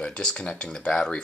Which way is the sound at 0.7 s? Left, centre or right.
Centre.